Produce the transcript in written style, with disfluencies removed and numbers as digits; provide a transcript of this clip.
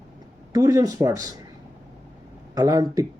Tourism spots. అలాంటి.